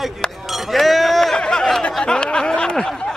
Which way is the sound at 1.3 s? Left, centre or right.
Centre.